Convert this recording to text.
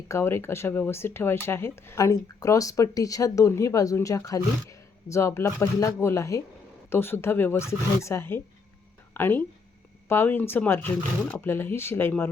एकावर एक अशा व्यवस्थित ठेवायच्या आहेत आणि क्रॉसपट्टीच्या दोन्ही बाजूंच्या खाली जो आपला पहिला गोल आहे तो सुद्धा व्यवस्थित घ्यायचा आहे आणि 0.25 इंच मार्जिन ठेवून आपल्याला ही शिलाई मारून.